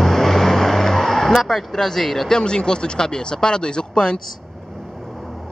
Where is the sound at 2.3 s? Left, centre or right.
Left.